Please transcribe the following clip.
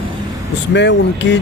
उसमें उनकी।